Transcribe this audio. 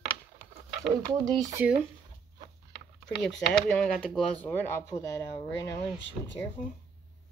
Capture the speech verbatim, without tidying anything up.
So we pulled these two. Pretty upset. We only got the Guzzlord. I'll pull that out right now. Let me just be careful.